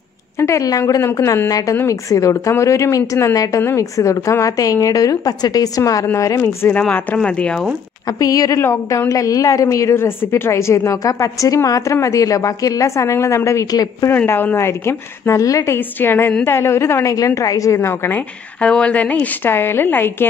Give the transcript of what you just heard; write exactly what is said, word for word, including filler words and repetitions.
എന്നിട്ട് എല്ലാം കൂടി നമുക്ക് നന്നായിട്ടൊന്ന് മിക്സ് ചെയ്ത് കൊടുക്കാം. ഒരു ഒരു മിനിറ്റ് നന്നായിട്ടൊന്ന് മിക്സ് ചെയ്ത് കൊടുക്കാം. ആ തേങ്ങയുടെ ഒരു പച്ച ടേസ്റ്റ് മാറുന്നവരെ മിക്സ് ചെയ്താൽ മാത്രം മതിയാവും. അപ്പോൾ ഈ ഒരു ലോക്ക്ഡൗണിൽ എല്ലാവരും ഈ ഒരു റെസിപ്പി ട്രൈ ചെയ്ത് നോക്കുക. പച്ചരി മാത്രം മതിയല്ലോ, ബാക്കി എല്ലാ സാധനങ്ങളും നമ്മുടെ വീട്ടിൽ എപ്പോഴും ഉണ്ടാവുന്നതായിരിക്കും. നല്ല ടേസ്റ്റിയാണ്. എന്തായാലും ഒരു തവണയെങ്കിലും ട്രൈ ചെയ്ത് നോക്കണേ. അതുപോലെ തന്നെ ഇഷ്ടമായാൽ ലൈക്ക് ചെയ്യാൻ.